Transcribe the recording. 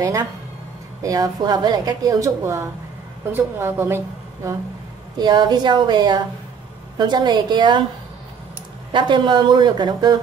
5 để phù hợp với lại các cái ứng dụng của mình. Rồi thì video về hướng dẫn về cái lắp thêm module điều khiển động cơ.